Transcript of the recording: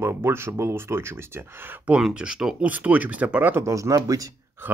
больше было устойчивости. Помните, что устойчивость аппарата должна быть